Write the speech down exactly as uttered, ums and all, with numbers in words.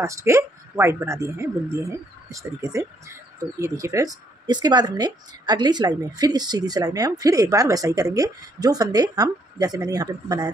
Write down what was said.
Last के white बना दिए हैं, बुन दिए हैं इस तरीके से। तो ये देखिए फ्रेंड्स, इसके बाद हमने अगली सिलाई में फिर इस सीधी सिलाई में हम फिर एक बार वैसा ही करेंगे जो फंदे हम जैसे मैंने यहाँ पे बनाया।